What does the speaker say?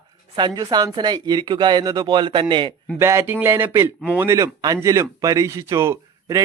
സഞ്ജു സാംസണായി ഇരിക്കുക എന്നതുപോലെ തന്നെ ബാറ്റിംഗ് ലൈനപ്പിൽ 3ലും 5ലും പരീക്ഷിച്ചു.